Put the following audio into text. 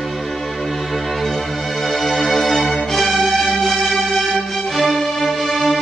(no speech)